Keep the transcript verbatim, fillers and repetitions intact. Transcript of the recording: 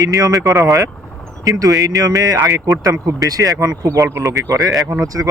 এই নিয়মে করা হয়, কিন্তু এই নিয়মে আগে করতাম খুব বেশি, এখন খুব অল্প লোকে করে। এখন হচ্ছে।